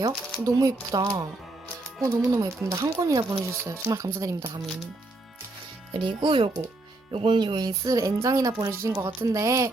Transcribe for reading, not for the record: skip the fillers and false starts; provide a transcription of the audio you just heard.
너무 예쁘다. 너무너무 예쁩니다. 한 권이나 보내주셨어요. 정말 감사드립니다, 다미님. 그리고 요거는 요 인스를 N장이나 보내주신 것 같은데.